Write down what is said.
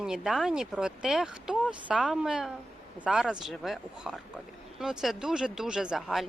Дані про те, хто саме зараз живе у Харкові. Ну, це дуже-дуже загальні.